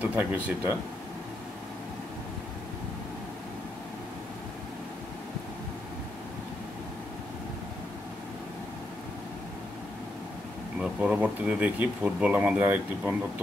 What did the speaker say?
থাকবে সেটা। আমরা পরবর্তীতে দেখি ফুটবল আমাদের আরেকটি।